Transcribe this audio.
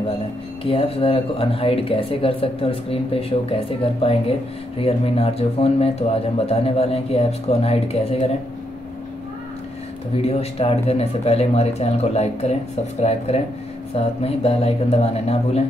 वाले हैं कि ऐप्स वगैरह को अनहाइड कैसे कर सकते हैं और स्क्रीन पे शो कैसे कर पाएंगे Realme Narzo phone में। तो आज हम बताने वाले हैं कि ऐप्स को अनहाइड कैसे करें। तो वीडियो स्टार्ट करने से पहले हमारे चैनल को लाइक करें, सब्सक्राइब करें, साथ में ही बेल आइकन दबाना ना भूलें।